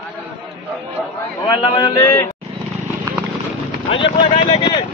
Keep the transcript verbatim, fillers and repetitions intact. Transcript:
Mobile लावा जल्दी। आइए पूरा गाड़ी लेके।